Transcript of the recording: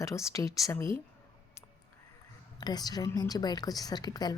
Streets అవి. Restaurant నుంచి బయటకు వచ్చేసరికి 12.